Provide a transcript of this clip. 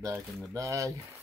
Back in the bag.